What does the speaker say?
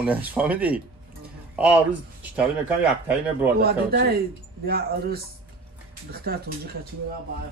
Фаҳмидӣ? А рӯз читари мекунам, яктаи мебурда. Дидай я рӯз духтар тоҷика чӣ мера ба.